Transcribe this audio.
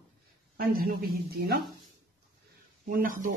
غندهنوا به يدينا وناخذوا.